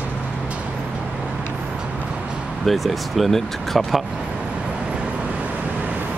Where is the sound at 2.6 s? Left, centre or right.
Centre.